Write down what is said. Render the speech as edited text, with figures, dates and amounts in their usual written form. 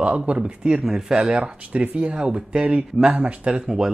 أكبر بكتير من الفئة اللي هي راح تشتري فيها، وبالتالي مهما اشترت موبايلات.